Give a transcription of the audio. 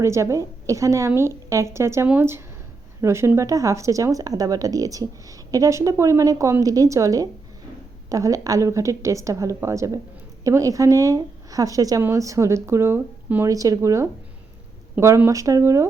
যাবে। এখানে আমি 1 চা চামচ রসুন বাটা, হাফ চা চামচ আদা বাটা দিয়েছি। এটা আসলে পরিমাণে কম দিলেই চলে, তাহলে আলুর ঘাটির টেস্টটা ভালো পাওয়া যাবে। এবং এখানে হাফ চা চামচ হলুদ গুঁড়ো, মরিচের গুঁড়ো, গরম মশলার গুঁড়ো।